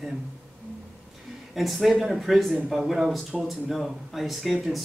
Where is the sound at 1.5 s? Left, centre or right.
Centre.